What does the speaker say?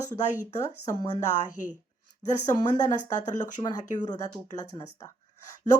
सुद्धा इथं संबंध आहे. जर संबंध नसता तर लक्ष्मण हाके विरोधात उठलाच नसता.